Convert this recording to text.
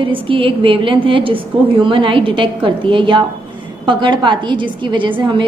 इसकी एक वेवलेंथ है जिसको ह्यूमन आई डिटेक्ट करती है या पकड़ पाती है, जिसकी वजह से हमें।